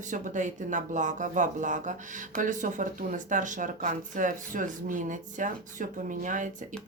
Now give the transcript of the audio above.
Все буде йти на благо, во благо. Колесо фортуни, старший аркан, це все зміниться, все поміняється. І